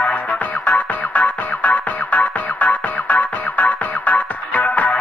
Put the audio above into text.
(no speech)